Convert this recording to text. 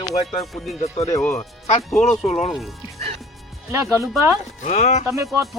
એવું હોય તો કૂદીને જતો રે હો. આ થોડો સોલોણું. એટલે ગલુભા. હા. તમે કહો.